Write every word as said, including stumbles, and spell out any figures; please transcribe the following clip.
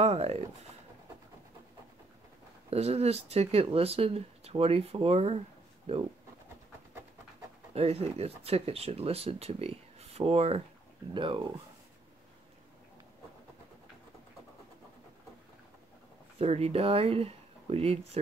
Five. Doesn't this ticket listen? twenty-four? Nope. I think this ticket should listen to me. Four. No. thirty-nine. We need